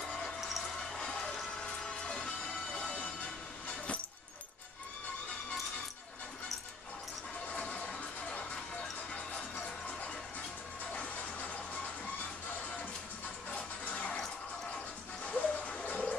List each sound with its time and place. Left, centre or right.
0.0 s a sound: centre
0.9 s music: centre
2.7 s music: left
7.5 s music: left
11.0 s music: left
13.5 s music: left
15.2 s music: left